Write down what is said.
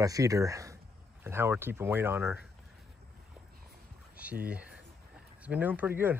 I feed her and how we're keeping weight on her. She has been doing pretty good.